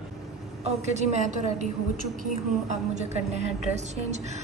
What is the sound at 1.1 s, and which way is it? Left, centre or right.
Speech, right.